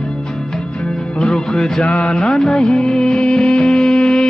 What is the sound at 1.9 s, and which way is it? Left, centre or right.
Music, left.